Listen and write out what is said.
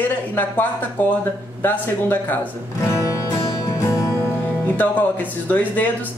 E na quarta corda da segunda casa. Então eu coloco esses dois dedos.